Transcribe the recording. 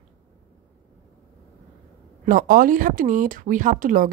Now all you have to need, we have to log